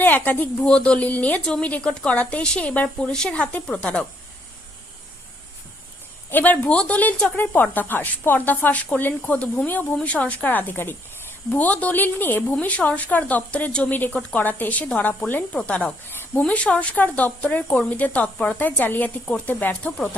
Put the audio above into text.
একাধিক ভুয়ো দলিল নিয়ে জমি রেকর্ড করাতে এসে এবার পুলিশের হাতে প্রতারক। এবার ভুয়ো দলিল চক্রের পর্দাফাঁস করলেন খোদ ভূমি ও ভূমি সংস্কার আধিকারিক। ভুয়ো দলিল নিয়ে ভূমি সংস্কার দপ্তরের জমি রেকর্ড করাতে এসে ধরা পড়লেন প্রতারক। ভূমি সংস্কার দপ্তরের কর্মীদের তৎপরতায় জালিয়াতি করতে ব্যর্থ প্রতারক।